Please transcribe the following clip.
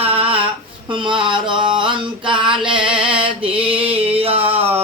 মরণ কালে দিও।